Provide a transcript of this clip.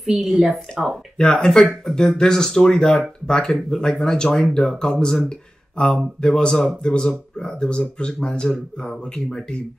Feel left out. Yeah, in fact, there's a story that back in, like when I joined Cognizant, there was a project manager working in my team.